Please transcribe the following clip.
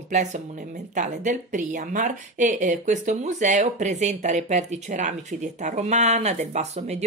Complesso monumentale del Priamar e questo museo presenta reperti ceramici di età romana, del basso